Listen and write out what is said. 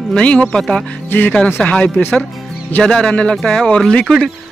नहीं हो पाता, जिस कारण से हाई प्रेशर ज़्यादा रहने लगता है और लिक्विड।